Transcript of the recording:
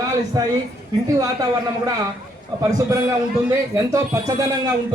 ఇస్తాయి. ఇంటి వాతావరణం కూడా పరిశుభ్రంగా ఉంటుంది, ఎంతో పచ్చదనంగా ఉంటుంది.